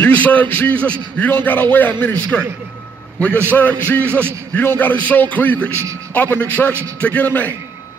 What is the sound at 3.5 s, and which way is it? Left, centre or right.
A man's voice, left.